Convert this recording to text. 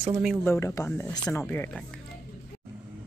So let me load up on this and I'll be right back.